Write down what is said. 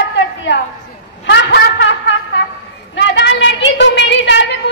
कर दिया। हा हा हा हा हा। नादान लड़की, तुम मेरी जाल में।